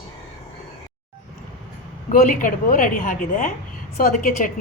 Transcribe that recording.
ಗೋಲಿ ಕಡುಬು ರೆಡಿ ಆಗಿದೆ. ಸೊ ಅದಕ್ಕೆ ಚಟ್ನಿ.